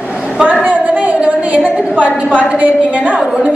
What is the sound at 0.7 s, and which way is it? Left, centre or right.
A woman's voice, right.